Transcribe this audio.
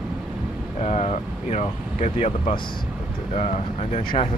You know, get the other bus and then transfer.